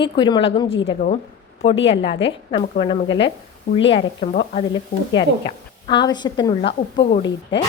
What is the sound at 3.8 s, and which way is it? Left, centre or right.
Speech, left.